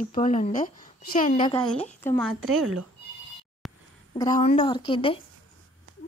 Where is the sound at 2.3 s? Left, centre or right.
Right.